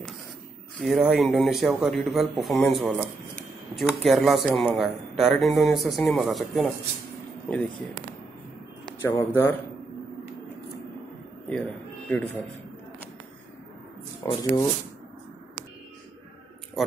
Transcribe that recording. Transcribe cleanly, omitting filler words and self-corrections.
ये रहा इंडोनेशिया का reed valve performance वाला, जो केरला से हम मंगाए, डायरेक्ट इंडोनेशिया से नहीं मंगा सकते ना। ये देखिए चमकदार, ये रहा रीड वाल्व। और जो।